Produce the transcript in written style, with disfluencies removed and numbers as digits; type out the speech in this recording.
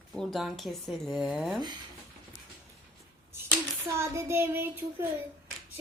Buradan keselim. Şimdi sade de yemeği çok.